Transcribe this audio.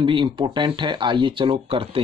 भी इम्पोर्टेंट है। आइए चलो करते।